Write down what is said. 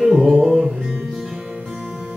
New Orleans.